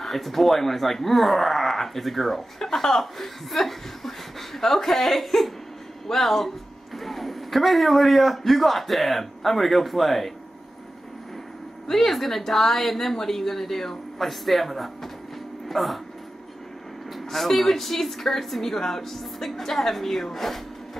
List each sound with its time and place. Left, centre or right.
0.0 s a woman's voice: centre
11.9 s a woman's voice: centre
17.1 s a woman's voice: centre